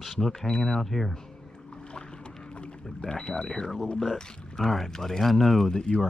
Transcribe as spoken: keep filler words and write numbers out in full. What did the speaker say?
Snook hanging out here. Get back out of here a little bit. All right, buddy, I know that you are.